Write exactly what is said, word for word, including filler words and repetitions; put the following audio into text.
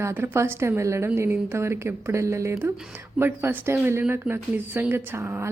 జాతర first time వెళ్ళడం. నేను ఇంతవరకు ఎప్పుడు వెళ్ళలేదు. But first time వెళ్ళినాక నాకు నిజంగా చాలా.